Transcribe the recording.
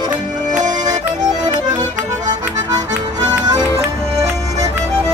(no speech)